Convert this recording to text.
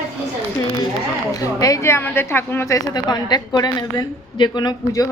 এই যে আমাদের ঠাকুরমশাইয়ের সাথে কন্ট্যাক্ট করে নেবেন যে কোনো পুজো।